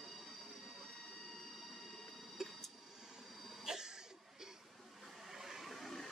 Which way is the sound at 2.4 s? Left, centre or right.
Centre.